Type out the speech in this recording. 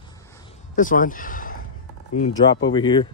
It's fine. I'm gonna drop over here.